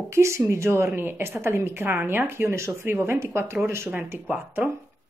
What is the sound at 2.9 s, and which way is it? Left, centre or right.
A woman's voice, right.